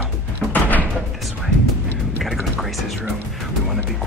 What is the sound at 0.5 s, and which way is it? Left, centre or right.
Door, left.